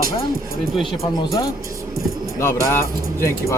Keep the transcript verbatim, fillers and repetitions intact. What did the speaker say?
Orientuje się pan może? Dobra, dzięki bardzo.